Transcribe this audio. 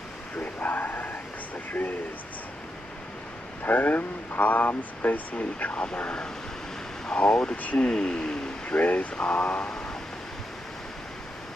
Relax the wrists. Turn palms facing each other. Hold chi, raise up.